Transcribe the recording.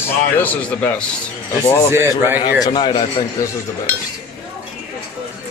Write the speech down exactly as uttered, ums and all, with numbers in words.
This is the best. Of all the things This is it right we're gonna have here. tonight, I think this is the best.